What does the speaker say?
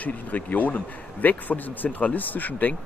Regionen, weg von diesem zentralistischen Denken.